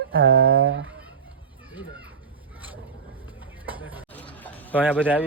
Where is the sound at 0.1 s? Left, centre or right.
Right.